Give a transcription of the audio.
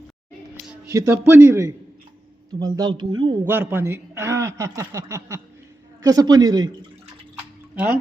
हे तर पनीर आहे, तुम्हाला दावतो. उगार पाणी. कसं पनीर आहे हा.